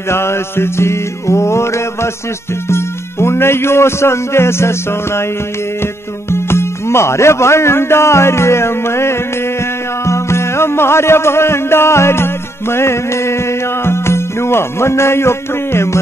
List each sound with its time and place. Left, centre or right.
0.1 s music: left
6.3 s speech: left
10.0 s music: left